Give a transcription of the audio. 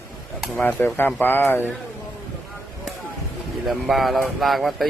มาเสิร์ฟข้ามไป อีแลมบ้าแล้วลากมาตี